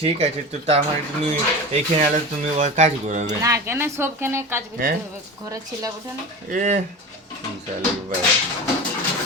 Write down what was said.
ঠিক আছে, তো তার মানে তুমি এইখানে এলে তুমি আবার কাজ করাবে? না, কেন সবখানে কাজ করতে হবে, ঘরে ছিল বটে না। এ বিশাল ব্যাপার।